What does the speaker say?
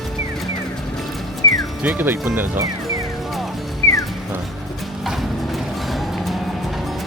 뒤에 게 더 이쁜데, 은성아? 어.